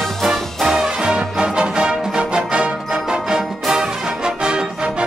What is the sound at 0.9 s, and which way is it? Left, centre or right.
Music, centre.